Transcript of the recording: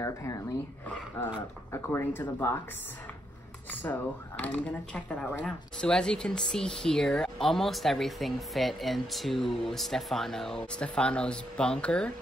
Apparently, according to the box. So I'm gonna check that out right now. So as you can see here, almost everything fit into Steffano's bunker.